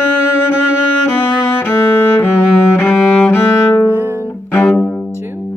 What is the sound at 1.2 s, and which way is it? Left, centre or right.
Music, left.